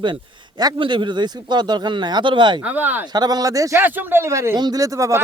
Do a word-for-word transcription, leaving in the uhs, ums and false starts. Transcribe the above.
এক মিনিটের video skip করার দরকার নাই। আতর ভাই, হ্যাঁ ভাই। সারা Bangladesh cash on delivery. Phone দিলে তো বাবা।